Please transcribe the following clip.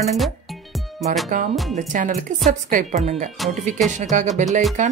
பண்ணுங்க. மறக்காமல் இந்த சேனலுக்கு சப்ஸ்கிரைப் பண்ணுங்கள். நோட்டிஃபிகேஷனுக்காக பெல் ஐக்கான்.